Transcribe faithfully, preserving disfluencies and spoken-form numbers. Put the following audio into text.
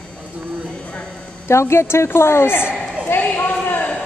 Don't get too close. Stay on the.